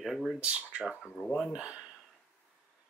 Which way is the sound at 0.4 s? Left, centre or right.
Right.